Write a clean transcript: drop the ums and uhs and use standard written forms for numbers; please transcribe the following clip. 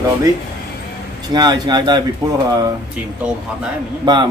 ដល់នេះឆ្ងាយឆ្ងាយដែរពីព្រោះ ជិះម៉ូតូមកហត់ដែរមិញ។ បាទ។